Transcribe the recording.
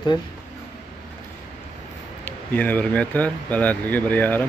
Yeni 1 metr, balandligi 1,5.